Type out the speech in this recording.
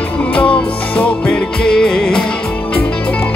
Non so perché.